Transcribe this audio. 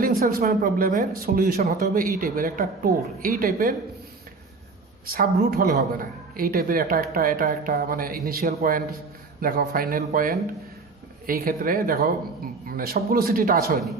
Salesman প্রবলেমের solution হতে হবে এই টাইপের একটা টোর, এই টাইপের সাবরুট হলে হবে না। এই টাইপের এটা একটা মানে ইনিশিয়াল পয়েন্ট, দেখো ফাইনাল পয়েন্ট। এই ক্ষেত্রে দেখো মানে সবগুলো সিটি টাচ হয়নি।